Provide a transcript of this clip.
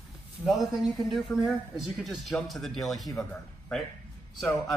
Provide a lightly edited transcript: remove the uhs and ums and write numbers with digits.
Another thing you can do from here is you could just jump to the De La Riva guard, right? So